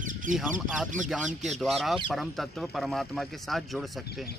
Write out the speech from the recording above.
कि हम आत्मज्ञान के द्वारा परम तत्व परमात्मा के साथ जुड़ सकते हैं।